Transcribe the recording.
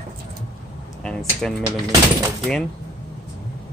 And it's 10 millimeter again.